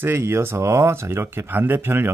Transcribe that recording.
에 이어서 자, 이렇게 반대편을.